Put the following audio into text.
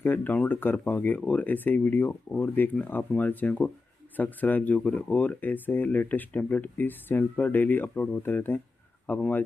Download कर पाओगे। और ऐसे ही वीडियो और देखने आप हमारे चैनल को सब्सक्राइब जरूर करें और ऐसे लेटेस्ट टेम्पलेट इस चैनल पर डेली अपलोड होते रहते हैं। आप हमारे।